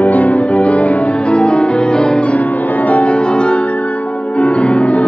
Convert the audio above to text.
(no speech)